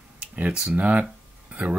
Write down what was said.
It's not the